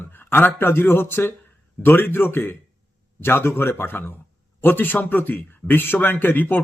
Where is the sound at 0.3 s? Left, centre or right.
Left.